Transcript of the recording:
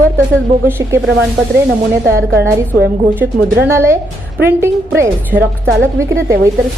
तसेच बोगस शिक्के, प्रमाणपत्रे, नमुने तयार करणारी स्वयंघोषित मुद्रणालय, प्रिंटिंग प्रेस, झेरॉक्स चालक, विक्रेते व इतर.